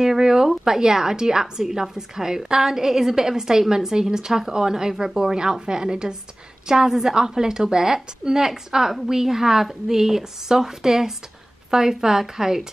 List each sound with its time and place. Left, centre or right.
0.0 s a woman's voice: centre